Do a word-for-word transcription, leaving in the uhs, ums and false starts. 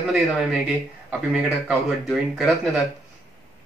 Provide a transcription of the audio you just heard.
දේ තමයි මේකේ අපි මේකට කවුරුවත් ජොයින් කරත් නැතත්.